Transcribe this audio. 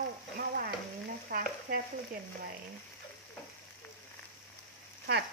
เมื่อวานนี้นะคะแช่ตู้เย็นไว้ ผัด